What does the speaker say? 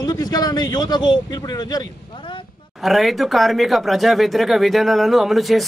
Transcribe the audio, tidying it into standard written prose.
ముందు తీసుకెళ్లాలని యువతకు పిలుపునివ్వడం జరిగింది. రైతు కార్మిక ప్రజా వ్యతిరేక విధానాలను అమలు చేస్తూ.